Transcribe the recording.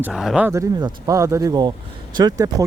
잘 받아들입니다. 받아들이고 절대 포기.